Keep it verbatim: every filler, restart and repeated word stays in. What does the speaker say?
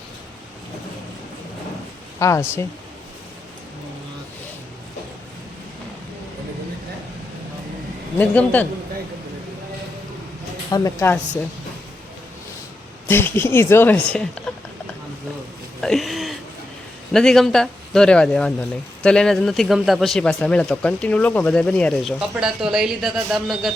આ છે. નથી ગમતા ને? હા, મેં કાચ છે, ઈ જોવે છે. નથી ગમતા તો રેવા દે, વાંધો નહીં. ચાલ, એને નથી ગમતા પછી પાછા મળ્યા. તો કન્ટિન્યુ લોકો બધા બન્યા રહેજો. કપડાં તો લઈ લીધા હતા દામનગર.